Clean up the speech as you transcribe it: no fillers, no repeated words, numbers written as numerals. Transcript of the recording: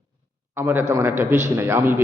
আমার তেমন একটা বেশি নাই, আমি।